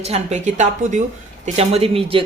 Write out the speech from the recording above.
छानपैकी तापू देऊ. त्याच्यामध्ये मी जे